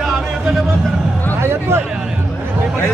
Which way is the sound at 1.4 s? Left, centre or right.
Right.